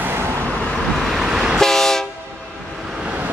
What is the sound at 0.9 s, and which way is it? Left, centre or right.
Vehicle, centre.